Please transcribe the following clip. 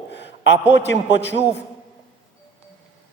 А потім почув.